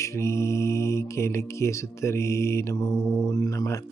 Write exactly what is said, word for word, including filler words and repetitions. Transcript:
ஸ்ரீ கேளக்கிய சித்தரே நமோ நம.